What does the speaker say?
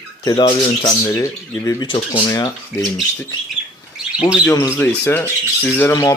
Tedavi yöntemleri gibi birçok konuya değinmiştik. Bu videomuzda ise sizlere muhabbet